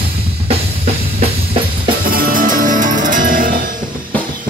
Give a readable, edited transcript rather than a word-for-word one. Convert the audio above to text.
(no speech)